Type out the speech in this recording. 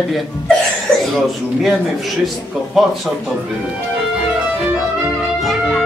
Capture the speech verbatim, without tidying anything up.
Zrozumiemy wszystko, po co to było.